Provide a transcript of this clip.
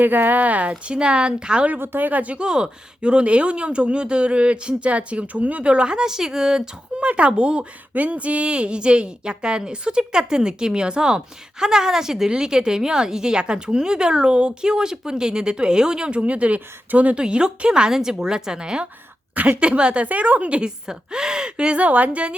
제가 지난 가을부터 해가지고 요런 에오니엄 종류들을 진짜 지금 종류별로 하나씩은 정말 다 왠지 이제 약간 수집 같은 느낌이어서 하나하나씩 늘리게 되면 이게 약간 종류별로 키우고 싶은 게 있는데 또 에오니엄 종류들이 저는 또 이렇게 많은지 몰랐잖아요. 갈 때마다 새로운 게 있어. 그래서 완전히.